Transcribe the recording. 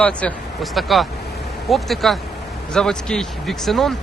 Ось така оптика, заводський біксенон.